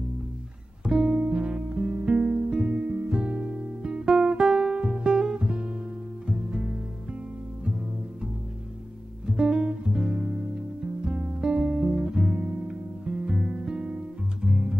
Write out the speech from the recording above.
(no speech)